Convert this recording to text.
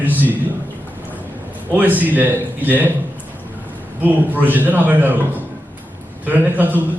Birisiydi. O vesile ile bu projeden haberdar olduk. Törene katıldık.